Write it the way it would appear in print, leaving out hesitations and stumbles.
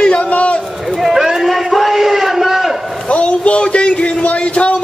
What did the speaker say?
人民，權力歸於人民，屠夫政權為臭。